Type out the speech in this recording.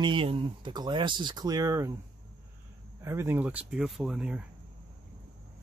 And the glass is clear and everything looks beautiful in here.